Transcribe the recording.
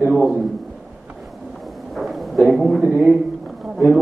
الوظيفة. ديمومة الايه؟